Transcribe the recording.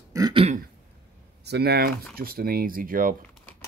So now it's just an easy job.